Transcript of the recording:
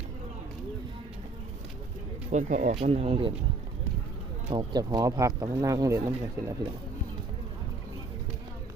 คนเขาออกมานั่งเล่น ออกจากหอพักก็มานั่งเล่นนำจั่งซี้ล่ะพี่น้อง